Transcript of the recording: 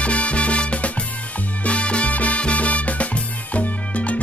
(no speech)